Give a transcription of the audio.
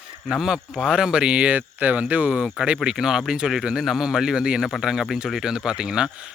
நம்ம பாரம்பரியத்தை வந்து கடைப்பிடிக்கணும் அப்படின்னு சொல்லிட்டு வந்து நம்ம மல்லி வந்து என்ன பண்ணுறாங்க அப்படின்னு சொல்லிட்டு வந்து பார்த்தீங்கன்னா,